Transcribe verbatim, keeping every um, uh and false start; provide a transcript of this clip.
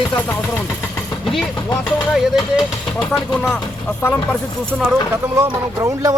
చేయాల్సిన అవసరం ఉంది. ఇది వాస్తవంగా ఏదైతే ప్రస్తుతానికి ఉన్న స్థలం పరిస్థితి చూస్తున్నారు. గతంలో మనం గ్రౌండ్ లెవెల్.